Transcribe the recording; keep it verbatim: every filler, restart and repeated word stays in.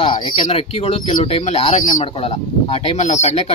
ಯಾಕೆಂದ್ರೆ ಹಕ್ಕಿಗಳು ಕೆಲವು ಟೈಮಲ್ಲಿ ಆರಾಧನೆ ಮಾಡ್ಕೊಳ್ಳಲ್ಲ. ಆ ಟೈಮಲ್ಲಿ ನಾವು ಕಡಲೆಕಾಳು.